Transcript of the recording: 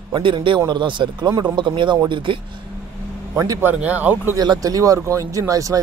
வண்டி ரெண்டே ஓனர் தான் சார். கிலோமீட்டர் ரொம்ப கம்மியாக தான் ஓடி இருக்கு. வண்டி பாருங்கள், அவுட்லுக் எல்லாம் தெளிவாக இருக்கும். இன்ஜின் நாய்ஸ்லாம்.